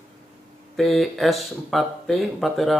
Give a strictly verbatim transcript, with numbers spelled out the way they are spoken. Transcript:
T S empat T empat tera.